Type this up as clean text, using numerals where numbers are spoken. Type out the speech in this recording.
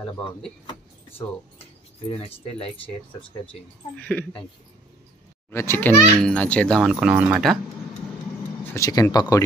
చాలా బాగుంది. So video నచ్చితే like, share, subscribe చేయండి. Thank you. Chicken చేద్దాం అనుకున్నాం అనమాట. So chicken pakodi.